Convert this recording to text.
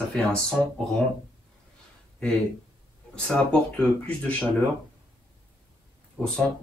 Ça fait un son rond et ça apporte plus de chaleur au son.